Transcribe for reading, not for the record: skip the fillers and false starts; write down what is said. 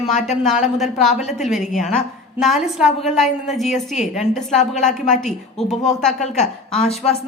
മാറ്റം നാളെ മുതൽ പ്രാബല്യത്തിൽ വരികയാണ്. 4 സ്ലാബുകളിലായി നിന്ന GSTയെ 2 സ്ലാബുകളാക്കി മാറ്റി ഉപഭോക്താക്കൾക്ക് ആശ്വാസം.